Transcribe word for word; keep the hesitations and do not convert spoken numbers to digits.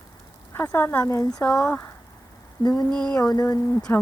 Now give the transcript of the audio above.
하산하면서 눈이 오는 정.